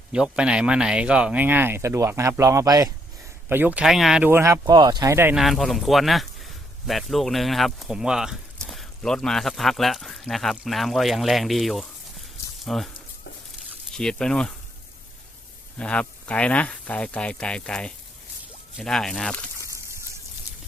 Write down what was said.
ยกไปไหนมาไหนก็ง่ายๆ สะดวกนะครับ ลองเอาไป ประยุกต์ใช้งานดูนะครับ ก็ใช้ได้นานพอสมควรนะ แบตลูกนึงนะครับ ผมก็ ลดมาสักพักแล้วนะครับ น้ำก็ยังแรงดีอยู่ ฉีดไปนู่น นะครับ ไกลนะไกลไกลไกลไกล ไม่ได้นะครับ